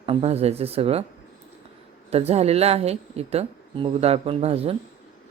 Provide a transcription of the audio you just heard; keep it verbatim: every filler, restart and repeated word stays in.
भाजायचं सगळं. तर झालेलं आहे इथं मूग डाळ पण भाजून.